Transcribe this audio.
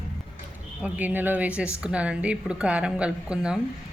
ఒక గిన్నెలో వేసేసుకున్నానండి. ఇప్పుడు కారం కలుపుకుందాం.